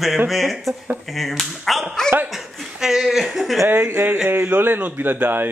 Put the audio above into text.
באמת. היי, היי, היי, לא ליהנות בלעדיי.